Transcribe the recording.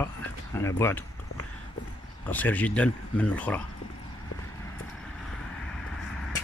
على بعد قصير جدا من الأخرى.